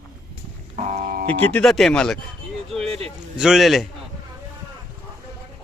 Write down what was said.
हे किती जाते आहे मालक? जुळलेले.